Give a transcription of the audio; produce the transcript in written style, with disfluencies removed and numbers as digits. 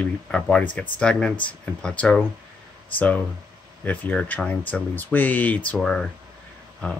Our bodies get stagnant and plateau. So if you're trying to lose weight or